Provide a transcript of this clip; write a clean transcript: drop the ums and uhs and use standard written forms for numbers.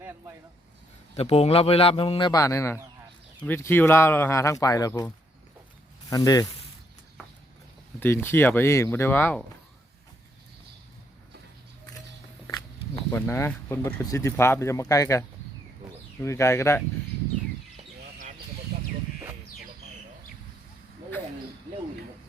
แต่โปงรับไว้รับให้มึงในบ้านนี่นะ วิทย์คิวลาวเราหาทางไปแล้วพง อันเด ตีนเขี้ยไปเองไม่ได้ว้าว ควรนะคนบัดประสิทธิภาพจะมาใกล้กัน ดูไกลๆก็ได้ มันแล่นเร็วอยู่.